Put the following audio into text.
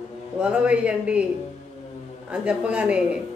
వల వేయండి అని చెప్పగానే.